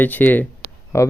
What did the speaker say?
છે. હવે.